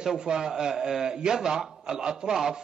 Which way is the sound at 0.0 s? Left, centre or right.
Centre.